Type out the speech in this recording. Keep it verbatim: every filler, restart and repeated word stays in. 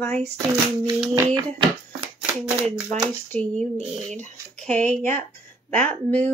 Advice do you need? Okay, what advice do you need? Okay, yep, that move.